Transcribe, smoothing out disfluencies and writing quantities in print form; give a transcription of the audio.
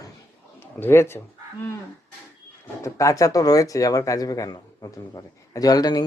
ধুয়েছো? হুম। তো কাঁচা তো রয়েছে, আবার কাচবে কেন নতুন করে? আর জলটা।